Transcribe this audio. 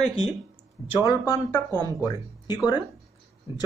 কি, জলপানটা কম করে। কি করে?